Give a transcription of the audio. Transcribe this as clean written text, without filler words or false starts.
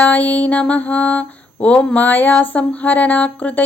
నమః. ఓం మాయా సంహరణాకృత.